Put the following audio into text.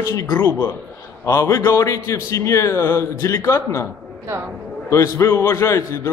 Очень грубо. А вы говорите в семье деликатно? Да. То есть вы уважаете.